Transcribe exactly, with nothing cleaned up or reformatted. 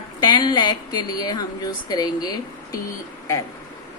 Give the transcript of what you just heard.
Ten lakh के लिए हम यूज करेंगे टी एल।